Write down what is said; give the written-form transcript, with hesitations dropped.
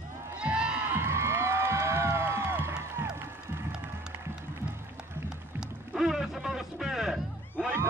Who has the most spirit? Lake